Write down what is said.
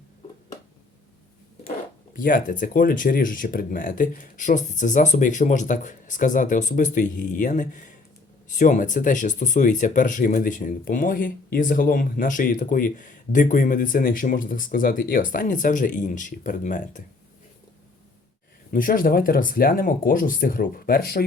П'яте — це колючі, ріжучі предмети. Шосте — це засоби, якщо можна так сказати, особистої гігієни. Сьоме — це те, що стосується першої медичної допомоги і загалом нашої такої дикої медицини, якщо можна так сказати. І останнє — це вже інші предмети. Ну що ж, давайте розглянемо кожну з цих груп. Першою